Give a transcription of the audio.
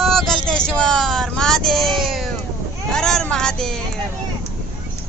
Galteshwar Mahadev, Har Har Mahadev.